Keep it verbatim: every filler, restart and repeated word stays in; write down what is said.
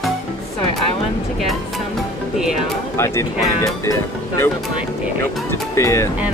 So I wanted to get some beer. I didn't want to get beer. Nope. Doesn't like beer. Nope, just beer. And